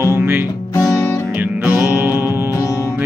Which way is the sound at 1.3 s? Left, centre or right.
Centre.